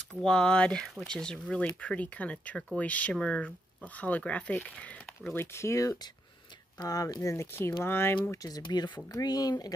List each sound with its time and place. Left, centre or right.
0.0 s speech: centre
5.3 s speech: left
6.8 s speech: left
7.3 s speech: left
8.3 s speech: left
9.1 s speech: left